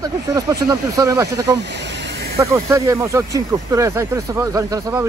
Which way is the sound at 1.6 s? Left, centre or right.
Right.